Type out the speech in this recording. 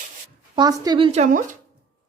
5 table চামচ।